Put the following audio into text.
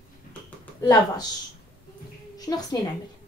La vache. شنو خصني نعمل؟